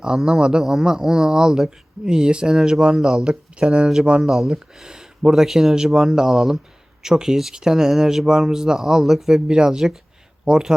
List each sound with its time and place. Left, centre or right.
0.3 s speech: centre
4.2 s speech: centre